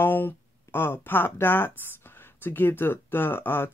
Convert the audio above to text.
Pop dots to give the